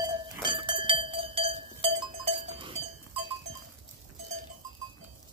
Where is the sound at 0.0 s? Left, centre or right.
Centre.